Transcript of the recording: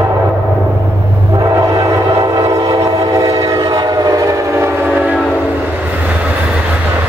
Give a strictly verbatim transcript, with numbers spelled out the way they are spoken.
(no speech)